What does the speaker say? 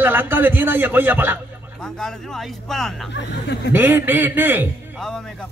ලංකාවේ තියෙන අයියා කොයි අපලක්? මං කාලා තියෙනවා අයිස් බලන්න. නේ නේ නේ. ආවා මේක.